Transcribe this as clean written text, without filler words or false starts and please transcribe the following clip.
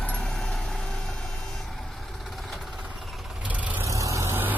(no speech)